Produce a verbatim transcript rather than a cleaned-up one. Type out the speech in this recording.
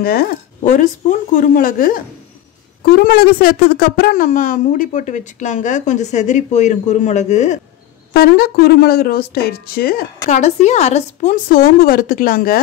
ஒரு ஸ்பூன் குருமிளகு. குருமிளகு சேர்த்ததுக்கப்புறம் நம்ம மூடி போட்டு வச்சுக்கலாங்க, கொஞ்சம் செதறி போயிடும் குருமிளகு. பாருங்க, குருமிளகு ரோஸ்ட் ஆயிடுச்சு. கடைசியாக அரை ஸ்பூன் சோம்பு வறுத்துக்கலாங்க.